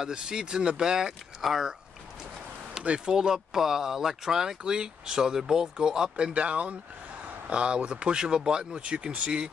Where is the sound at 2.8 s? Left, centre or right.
Centre.